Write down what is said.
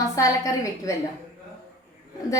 മസാലക്കറി വെക്കുമല്ലോ.